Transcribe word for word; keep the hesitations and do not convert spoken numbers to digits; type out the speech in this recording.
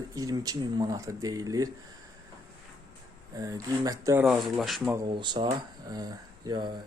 iyirmi iki min manata deyilir. Qiymətdə razılaşmaq olsa, ya.